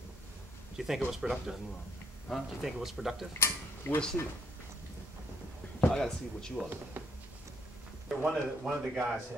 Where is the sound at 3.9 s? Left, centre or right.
Left.